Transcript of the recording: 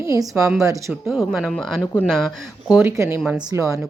స్వామివారి చుట్టూ మనం అనుకున్న కోరికని మనసులో.